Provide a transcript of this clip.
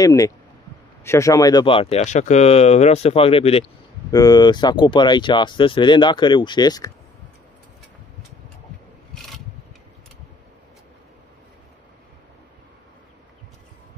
Lemne și așa mai departe. Așa că vreau să fac repede, să acopăr aici astăzi, să vedem dacă reușesc.